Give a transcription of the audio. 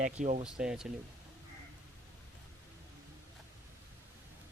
একই অবস্থায় আছে লেবু।